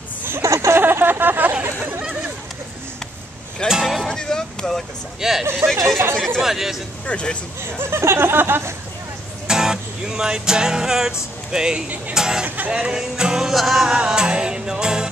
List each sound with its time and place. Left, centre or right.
0.4 s a sound: right
0.7 s a sound: right
3.6 s music: centre
4.1 s vehicle: centre
5.2 s music: centre
5.9 s speech: right
6.4 s music: centre
7.1 s speech: left
7.8 s speech: right
9.5 s music: centre
12.4 s music: right
12.7 s music: centre